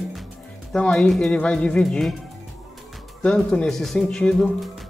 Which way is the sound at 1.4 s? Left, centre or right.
Left.